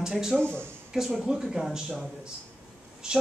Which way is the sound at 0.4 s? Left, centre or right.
Left.